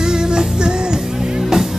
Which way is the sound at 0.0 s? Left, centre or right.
Right.